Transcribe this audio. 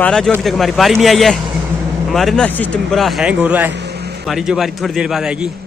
हमारा जो अभी तक हमारी बारी नहीं आई है, हमारे ना सिस्टम बड़ा हैंग हो रहा है। हमारी जो बारी थोड़ी देर बाद आएगी।